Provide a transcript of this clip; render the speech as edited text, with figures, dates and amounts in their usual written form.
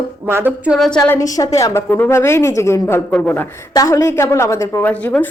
মাদক চোরাচালানির সাথে আমরা কোনোভাবেই নিজেকে ইনভলভ করব না। তাহলেই কেবল আমাদের প্রবাস জীবন।